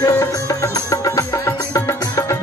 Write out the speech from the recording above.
के।